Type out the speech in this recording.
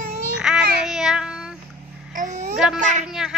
Ada yang gambarnya.